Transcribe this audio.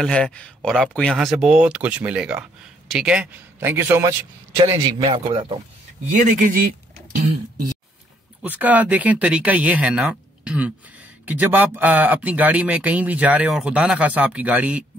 है और आपको यहाँ से बहुत कुछ मिलेगा, ठीक है। Thank you so much. चलें जी, मैं आपको बताता हूँ। ये देखें जी, उसका देखें तरीका ये है ना कि जब आप अपनी गाड़ी में कहीं भी जा रहे हो और खुदा ना खासा आपकी गाड़ी